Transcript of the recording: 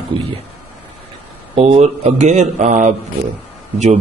हुई है। और अगर आप जो